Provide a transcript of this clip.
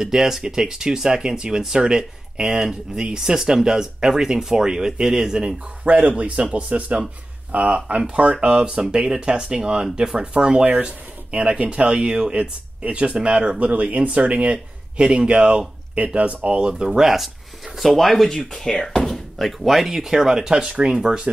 The disc, it takes 2 seconds, you insert it, and the system does everything for you. It is an incredibly simple system. I'm part of some beta testing on different firmwares, and I can tell you it's just a matter of literally inserting it, hitting go, it does all of the rest. So why would you care? Like, why do you care about a touchscreen versus